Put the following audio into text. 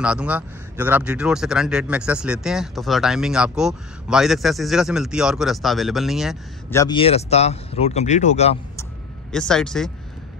बना दूंगा। जो अगर आप जीटी रोड से करंट डेट में एक्सेस लेते हैं तो फॉर टाइमिंग आपको वाइड एक्सेस इस जगह से मिलती है और कोई रास्ता अवेलेबल नहीं है। जब ये रास्ता रोड कंप्लीट होगा इस साइड से।